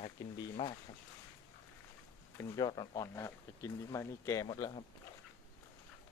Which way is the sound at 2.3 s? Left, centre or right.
Centre.